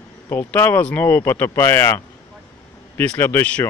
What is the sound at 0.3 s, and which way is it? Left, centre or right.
Speech, left.